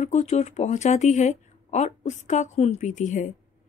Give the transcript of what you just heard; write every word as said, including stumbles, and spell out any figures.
को चोट पहुंचाती है और उसका खून पीती है।